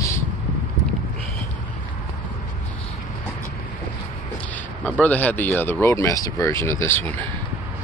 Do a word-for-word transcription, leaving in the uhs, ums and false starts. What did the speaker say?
My brother had the uh, the Roadmaster version of this one.